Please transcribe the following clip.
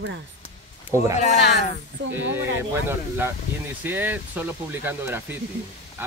Obras. Bueno, inicié solo publicando graffiti.